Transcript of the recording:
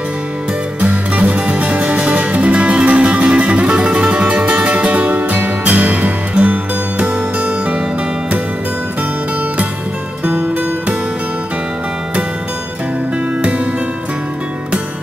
(no speech)